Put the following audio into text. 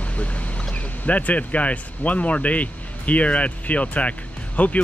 That's it, guys. One more day here at Fiotek. Hope you